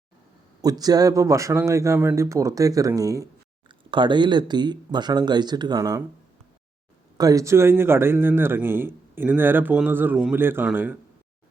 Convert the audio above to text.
ഉച്ചയായപ്പോൾ ഭക്ഷണം കഴിക്കാൻ വേണ്ടി പുറത്തേക്കിറങ്ങി. കടയിലെത്തി ഭക്ഷണം കഴിച്ചിട്ട് കാണാം. കഴിച്ചു കഴിഞ്ഞ് കടയിൽ നിന്നിറങ്ങി. ഇനി നേരെ പോകുന്നത് റൂമിലേക്കാണ്.